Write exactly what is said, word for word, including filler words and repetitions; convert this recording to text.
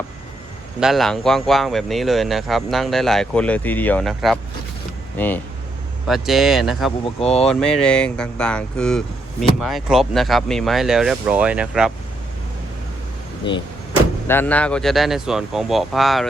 ด้านหลังกว้างๆแบบนี้เลยนะครับ นั่งได้หลายคนเลยทีเดียวนะครับ นี่ ประเจนะครับ อุปกรณ์แม่แรงต่างๆ คือมีไม้ครบนะครับ มีไม้แล้วเรียบร้อยนะครับ นี่ ด้านหน้าก็จะได้ในส่วนของเบาะผ้า